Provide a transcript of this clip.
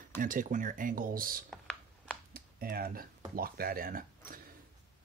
And take one of your angles and lock that in.